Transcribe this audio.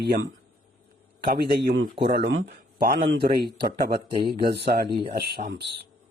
கவிதையும் குரலும் பாணந்துறை தொட்டபத்தை கசாலி அஷாம்ஸ்.